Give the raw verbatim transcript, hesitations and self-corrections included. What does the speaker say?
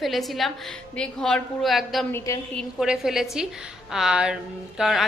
ফেলেছিলাম, দিয়ে ঘর পুরো একদম neat and clean করে ফেলেছি। আর কারণ।